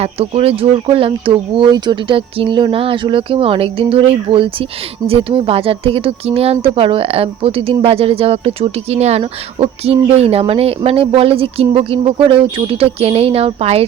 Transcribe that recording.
এত করে জোর করলাম তবুও ওই চটিটা কিনলো না। আসলে ওকে আমি অনেক দিন ধরেই বলছি যে তুমি বাজার থেকে তো কিনে আনতে পারো, প্রতিদিন বাজারে যাও একটা চটি কিনে আনো, ও কিনবেই না। মানে মানে বলে যে কিনবো কিনবো করে ও চটিটা কেনেই না, ওর পায়ের।